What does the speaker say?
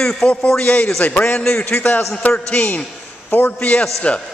448 is a brand new 2013 Ford Fiesta.